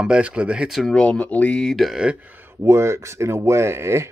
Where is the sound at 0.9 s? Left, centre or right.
Centre.